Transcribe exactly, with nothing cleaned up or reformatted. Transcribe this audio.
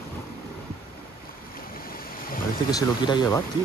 Parece que se lo quiera llevar, tío.